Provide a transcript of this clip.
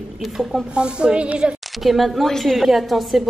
Il faut comprendre que... Ok, maintenant tu... Attends, c'est bon.